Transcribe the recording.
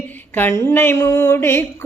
கண்ணை மூடி.